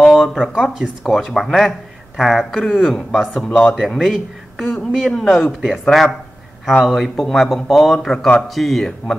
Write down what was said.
អូនប្រាកដជាស្គាល់ច្បាស់ណាស់ថាគ្រឿងបាទសម្លទាំងនេះគឺមាននៅផ្ទះស្រាប់ ហើយពុកម៉ែបងប្អូនប្រាកដជាមិន